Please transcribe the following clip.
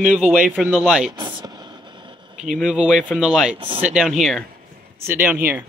Move away from the lights. Can you move away from the lights? Sit down here. Sit down here.